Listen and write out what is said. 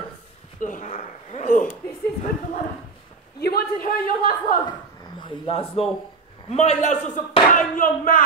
This is good Valletta. You wanted her, you're Laszlo. My Laszlo? My Laszlo's a fine young man.